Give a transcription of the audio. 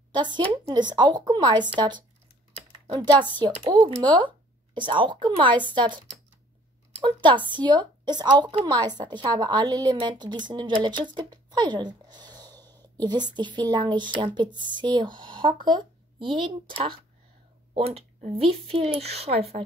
Das hier hinten ist auch gemeistert. Und das hier oben ist auch gemeistert. Und das hier ist auch gemeistert. Ich habe alle Elemente, die es in Ninja Legends gibt, freigeschaltet. Ihr wisst nicht, wie lange ich hier am PC hocke. Jeden Tag. Und wie viel ich schreibe.